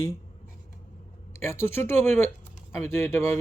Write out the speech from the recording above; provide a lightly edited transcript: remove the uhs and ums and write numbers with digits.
এত ছোট হবে ভাই, আমি তো এটা ভাবি।